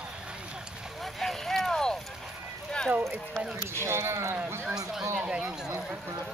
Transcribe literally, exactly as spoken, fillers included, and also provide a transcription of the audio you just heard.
What the hell? So it's funny because um, when you guys came over.